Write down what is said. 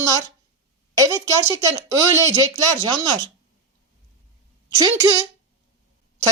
Evet, gerçekten ölecekler canlar. Çünkü